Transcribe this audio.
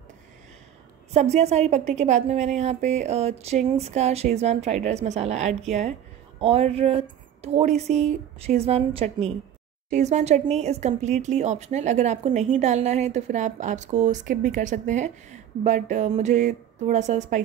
सब्जियां सारी पकने के बाद में मैंने यहाँ पे चिंग्स का Schezwan fried rice मसाला ऐड किया है और थोड़ी सी Schezwan chutney. Schezwan chutney is completely optional, अगर आपको नहीं डालना है तो फिर आप इसको स्किप भी कर सकते हैं, बट मुझे थोड़ा सा स्पाइसी।